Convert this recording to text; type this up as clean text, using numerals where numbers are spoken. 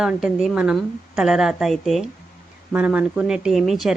ఉంటుంది మనం తలరాత అయితే. మనం అనుకున్నట్టు ఏమీ.